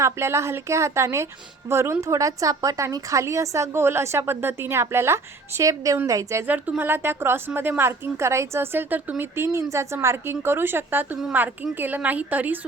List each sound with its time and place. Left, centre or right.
0.0 s a woman's voice: right
6.5 s a woman's voice: right